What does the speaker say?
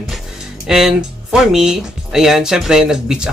And for me, ayan, syempre, nag-beach.